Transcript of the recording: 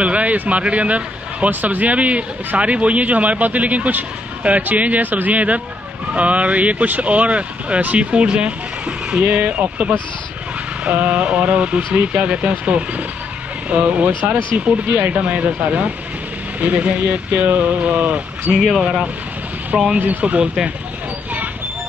मिल रहा है इस मार्केट के अंदर। और सब्जियां भी सारी वही हैं जो हमारे पास थी, लेकिन कुछ चेंज है सब्जियां इधर। और ये कुछ और सी फूड्स हैं, ये ऑक्टोपस और दूसरी क्या कहते हैं उसको, वो सारे सी फूड की आइटम है इधर सारे। हाँ ये देखें, ये झींगे वगैरह, प्रॉन्स जिसको बोलते हैं।